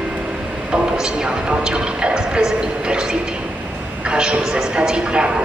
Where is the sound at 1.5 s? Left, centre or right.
Centre.